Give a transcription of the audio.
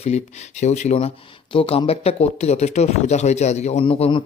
Philip, সেও ছিল না। তো কামব্যাকটা করতে যথেষ্ট সোজা হয়েছে আজকে। অন্য কোনো।